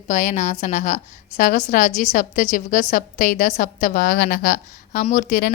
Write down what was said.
பயநாசனக சகசிராஜி சப்தஜிவ்க சப்தைத சப்தவாகனக அமூர்த்திரன்.